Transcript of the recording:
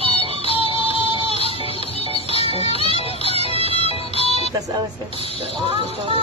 Tas awas ya.